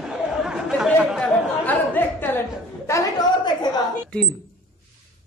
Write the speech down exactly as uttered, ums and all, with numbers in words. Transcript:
देख टैलेंट, अरे देख टैलेंट, टैलेंट और देखेगा। तीन।